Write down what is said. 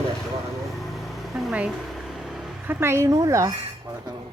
ข้างใน ข้างในนู้นเหรอ มาทาง